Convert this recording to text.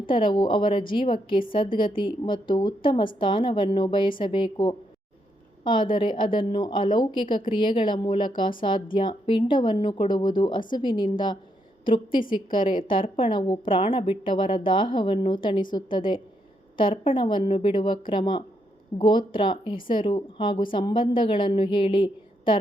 ನಂತರವೂ ಅವರ ಜೀವಕ್ಕೆ ಸದ್ಗತಿ ಮತ್ತು ಉತ್ತಮ ಸ್ಥಾನವನ್ನು ಬಯಸಬೇಕು. ಆದರೆ ಅದನ್ನು ಅಲೌಕಿಕ ಕ್ರಿಯೆಗಳ ಮೂಲಕ ಸಾಧ್ಯ. ಪಿಂಡವನ್ನು ಕೊಡುವುದು ಹಸುವಿನಿಂದ ತೃಪ್ತಿ ಸಿಕ್ಕರೆ, ತರ್ಪಣವು ಪ್ರಾಣ ಬಿಟ್ಟವರ ದಾಹವನ್ನು ತಣಿಸುತ್ತದೆ. ತರ್ಪಣವನ್ನು ಬಿಡುವ ಕ್ರಮ: ಗೋತ್ರ, ಹೆಸರು ಹಾಗೂ ಸಂಬಂಧಗಳನ್ನು ಹೇಳಿ.